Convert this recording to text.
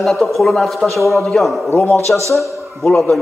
Jannatda qo'lini artib tashlab yuboradigan ro'molchasi bulardan.